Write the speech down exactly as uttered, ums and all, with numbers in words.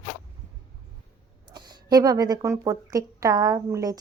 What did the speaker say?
এভাবে দেখুন প্রত্যেকটা লেচি।